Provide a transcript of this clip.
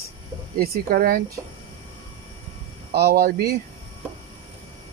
AC current, RYB.